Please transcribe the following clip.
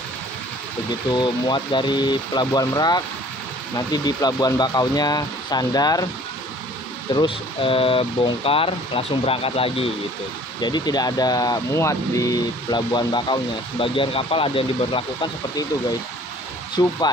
Begitu muat dari Pelabuhan Merak, nanti di Pelabuhan Bakaunya sandar, terus bongkar, langsung berangkat lagi gitu. Jadi tidak ada muat di Pelabuhan Bakaunya. Sebagian kapal ada yang diberlakukan seperti itu guys.